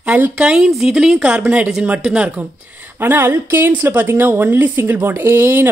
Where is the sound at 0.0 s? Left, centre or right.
Right.